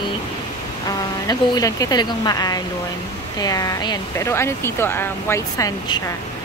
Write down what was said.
Nag-uulan kaya talagang maalon. Kaya, ayan. Pero ano dito, white sand siya.